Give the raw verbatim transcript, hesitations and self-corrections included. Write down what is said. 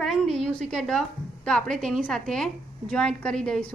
Spelling D U C K duck, તો આપણે તેની સાથે જોઈન્ટ કરી દઈશું.